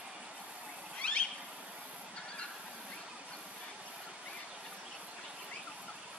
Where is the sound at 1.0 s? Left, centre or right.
Left.